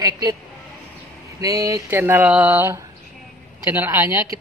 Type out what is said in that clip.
Eclipse. Ini channel A-nya.